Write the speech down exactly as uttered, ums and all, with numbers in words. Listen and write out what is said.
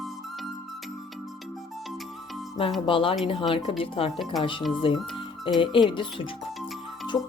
Merhabalar, yine harika bir tarifle karşınızdayım. Ee, evde sucuk. Çok